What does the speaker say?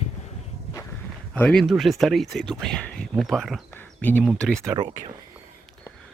Але він дуже старий, цей дуб. Йому пару, мінімум 300 років.